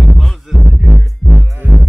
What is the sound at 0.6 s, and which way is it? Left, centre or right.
Music, centre.